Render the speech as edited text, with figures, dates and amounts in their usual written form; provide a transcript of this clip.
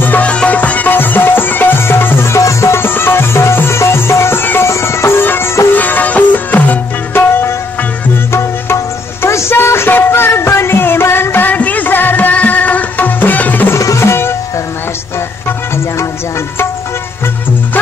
تو شاخ پر گلی من برگ ذره. فرمایش ده علی احمد جان.